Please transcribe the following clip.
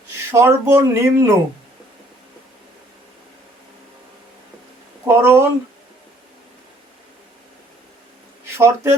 সর্বনিম্ন করণ শর্তের।